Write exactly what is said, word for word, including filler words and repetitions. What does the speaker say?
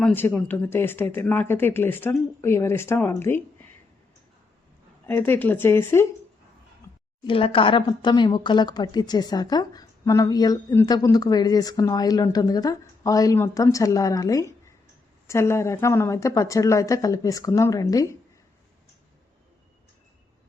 మంచిగా ఉంటుంది టేస్ట్ అయితే. నాకైతే ఇట్లా ఇష్టం, ఎవరి ఇష్టం వాళ్ళది. అయితే ఇట్లా చేసి ఇలా కారం మొత్తం ఈ ముక్కలకు పట్టించేసాక మనం ఇంతకు ముందుకు వేడి చేసుకున్న ఆయిల్ ఉంటుంది కదా, ఆయిల్ మొత్తం చల్లారాలి. చల్లారాక మనమైతే పచ్చడిలో అయితే కలిపేసుకుందాం రండి.